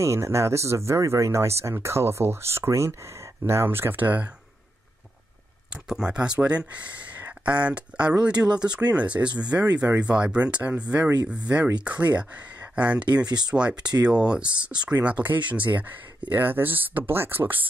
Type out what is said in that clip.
Now this is a very, very nice and colourful screen. Now I'm just going to have to put my password in. And I really do love the screen of this. It's very, very vibrant and very, very clear. And even if you swipe to your screen applications here, there's just, the blacks look